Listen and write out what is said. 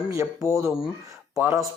எப்போதும் பரஸ்பரம்.